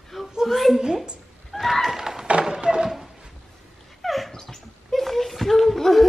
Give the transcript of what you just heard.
What? See it? This is so cool.